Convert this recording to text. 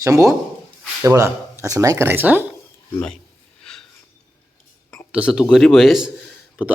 शंभू, हे बाळा, असं नाही करायचं हं? नाही. तसं तू गरीब आहेस, पण तू.